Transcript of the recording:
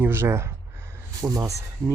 Вже у нас.